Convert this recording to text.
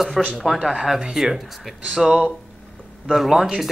The first point I have here. So the launch.